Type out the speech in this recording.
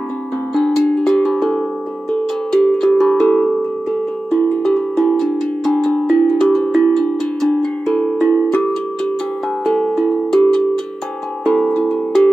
(no speech)